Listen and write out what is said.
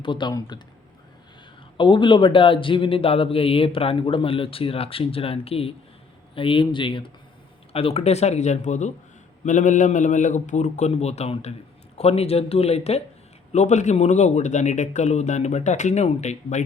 పోతూ ఉంటుంది. ఆ ఊబిలో పడ్డ జీవిని దాదాపుగా ఏ ప్రాణి కూడా మళ్ళీ వచ్చి రక్షించడానికి ఏం చేయదు. అది ఒకటేసారికి చనిపోదు, మెల్లమెల్ల మెల్లమెల్లగా పూరుకొని పోతూ ఉంటుంది. కొన్ని జంతువులు అయితే లోపలికి మునగవు కూడా, దాని డెక్కలు దాన్ని బట్టి అట్లనే ఉంటాయి. బయట.